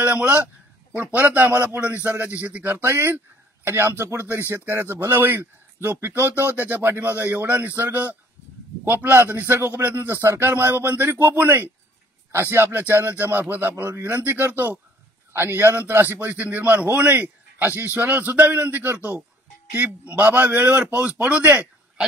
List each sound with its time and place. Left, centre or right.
0.0 s a man's voice: centre
13.8 s a man's voice: right